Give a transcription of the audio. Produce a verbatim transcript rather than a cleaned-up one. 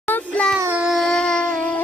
Fly.